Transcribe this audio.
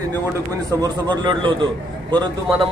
निवडणुकीमध्ये समोर समोर लढलो होतो, परंतु मला.